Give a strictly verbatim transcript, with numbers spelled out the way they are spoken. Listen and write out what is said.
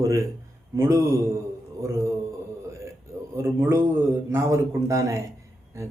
ஒரு முழு ஒரு ஒரு முழு நாவலுக்குண்டான.